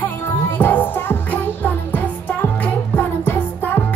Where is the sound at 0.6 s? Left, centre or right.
Left.